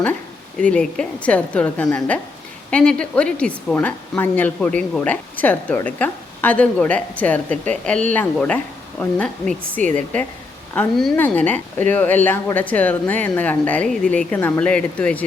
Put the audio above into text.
ഇതിലേക്ക് ചേർത്ത് കൊടുക്കുന്നുണ്ട്. എന്നിട്ട് 1 ടീസ്പൂണ് മഞ്ഞൾപ്പൊടിയും കൂടെ ചേർത്ത് കൊടുക്കാം. അതും കൂടെ ചേർത്തിട്ട് എല്ലാം കൂടെ ഒന്ന് മിക്സ് ചെയ്തിട്ട് ഒന്നങ്ങനെ ഒരു എല്ലാം കൂടെ ചേർന്ന് എന്ന് കണ്ടാൽ ഇതിലേക്ക് നമ്മൾ എടുത്തു വെച്ചിട്ടുള്ള.